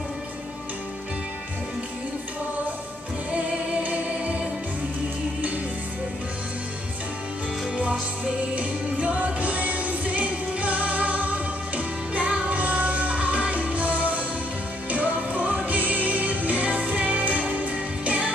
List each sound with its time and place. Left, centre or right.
3.8 s choir: right
8.5 s music: right